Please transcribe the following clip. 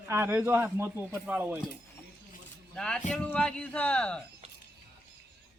આ રે જો હાથમાં પોપટ વાળો હોય તો. દાંતેલું વાગ્યું છે.